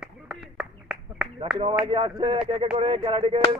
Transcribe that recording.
জাকির মামা এগিয়ে আসছে একে একে করে ক্যারাটিকে।